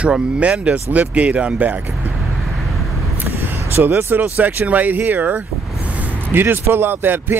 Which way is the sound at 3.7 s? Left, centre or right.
Right.